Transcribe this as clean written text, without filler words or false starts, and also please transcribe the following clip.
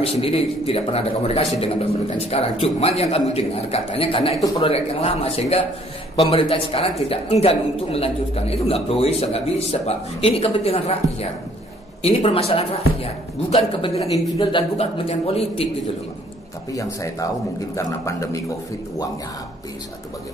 Sendiri tidak pernah ada komunikasi dengan pemerintahan sekarang. Cuman yang kami dengar katanya karena itu proyek yang lama sehingga pemerintah sekarang tidak enggan untuk melanjutkan. Itu nggak bisa, Pak. Ini kepentingan rakyat. Ini permasalahan rakyat, bukan kepentingan individual dan bukan kepentingan politik gitu loh, Pak. Tapi yang saya tahu mungkin karena pandemi Covid uangnya habis atau bagaimana.